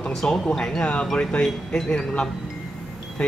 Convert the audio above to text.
Tần số của hãng Verity SE55. Thì